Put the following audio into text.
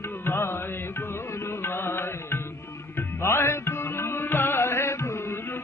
Waheguru Waheguru Waheguru.